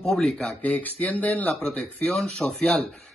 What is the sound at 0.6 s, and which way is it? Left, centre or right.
Speech, left.